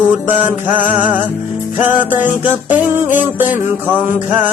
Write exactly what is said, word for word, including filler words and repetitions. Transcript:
ดบ้านข้า ข้าแต่งกับเอ็งเอ็งเป็นของข้า